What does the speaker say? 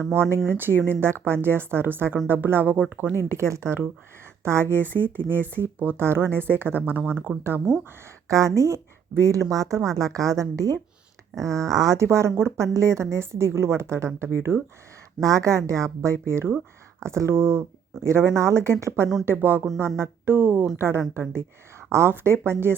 Morning నుంచి evening దాకా పని చేస్తారు, సగం డబ్బులు అవగొట్టుకొని ఇంటికి వెళ్తారు, తాగేసి తినేసి పోతారు అనేసే కదా మనం అనుకుంటాము. కానీ వీళ్ళు మాత్రం అలా కాదండి. ఆదివారం కూడా పని లేదనేసి దిగులు పడతాడంట వీడు. నాగా అండి ఆ అబ్బాయి పేరు. అసలు 24 గంటలు పని ఉంటే బాగుండు అన్నట్టు ఉంటాడంటండి. హాఫ్ డే పని.